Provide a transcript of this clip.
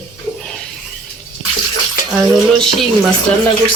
আর হলো শিং মাছ রান্না করছি।